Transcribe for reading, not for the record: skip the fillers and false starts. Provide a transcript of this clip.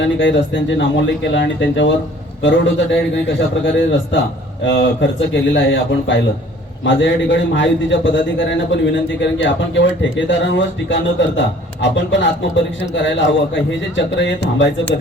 आणि काही रस्त्यांचे नामोल्लेख केला आणि त्यांच्यावर करोडोचा त्या ठिकाणी कशा प्रकारे रस्ता खर्च केलेला आहे आपण पाहिलं. माझ्या या ठिकाणी महायुतीच्या पदाधिकाऱ्यांना पण विनंती करेन की आपण केवळ ठेकेदारांवरच टीका न करता आपण पण आत्मपरीक्षण करायला हवं का हे जे चक्र हे थांबायचं कधी.